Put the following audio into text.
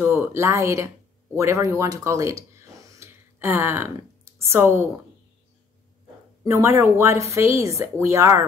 Light, whatever you want to call it. So no matter what phase we are.